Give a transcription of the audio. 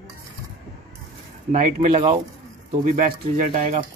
Night में लगाओ तो भी बेस्ट रिजल्ट आएगा।